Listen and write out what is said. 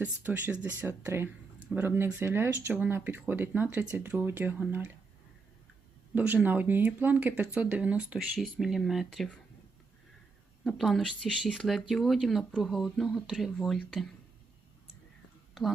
163. Виробник заявляє, що вона підходить на 32 діагональ. Довжина однієї планки 596 мм. На планочці 6 LED-діодів, напруга одного 3 вольти.